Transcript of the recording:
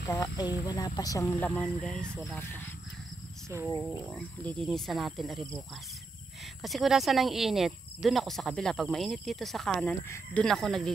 Ay wala pa siyang laman guys, wala pa. So, lilinisan natin ari bukas. Kasi kung nasa ng init, dun ako sa kabila. Pag mainit dito sa kanan, dun ako.